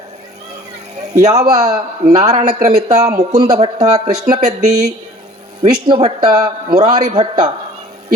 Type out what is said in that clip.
ಯಾವ ನಾರಾಯಣ ಕ್ರಮಿತ, ಮುಕುಂದ ಭಟ್ಟ, ಕೃಷ್ಣ ಪೆದ್ದಿ, ವಿಷ್ಣು ಭಟ್ಟ, ಮುರಾರಿ ಭಟ್ಟ.